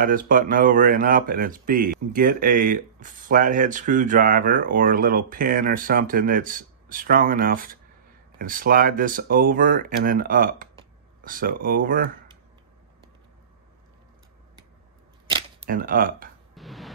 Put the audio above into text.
This button over and up, and it's B. Get a flathead screwdriver or a little pin or something that's strong enough and slide this over and then up. So over and up.